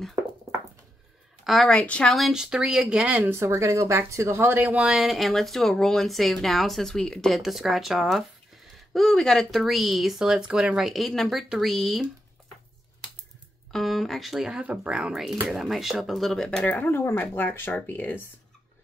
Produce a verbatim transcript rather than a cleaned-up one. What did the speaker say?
All right, challenge three again. So we're gonna go back to the holiday one and let's do a roll and save now since we did the scratch off. Ooh, we got a three. So let's go ahead and write a number three. Um, actually, I have a brown right here that might show up a little bit better. I don't know where my black Sharpie is.